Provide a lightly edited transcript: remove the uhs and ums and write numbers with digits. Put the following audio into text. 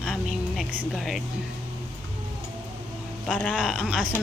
Aming NexGard. Para ang aso.